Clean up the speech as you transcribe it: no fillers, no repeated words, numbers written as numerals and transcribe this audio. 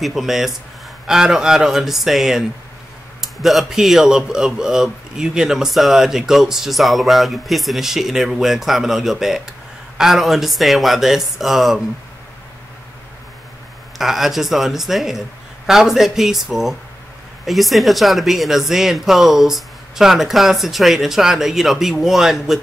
People mess. I don't understand the appeal of you getting a massage and goats just all around you pissing and shitting everywhere and climbing on your back. I don't understand why that's, I just don't understand. How is that peaceful? And you're sitting here trying to be in a Zen pose, trying to concentrate and trying to, you know, be one with